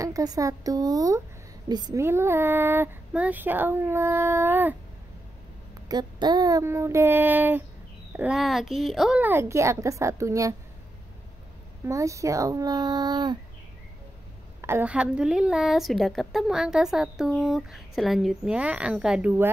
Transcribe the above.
Angka 1. Bismillah, Masya Allah. Ketemu deh. Lagi, oh lagi angka satunya. Masya Allah. Alhamdulillah sudah ketemu angka 1. Selanjutnya angka 2.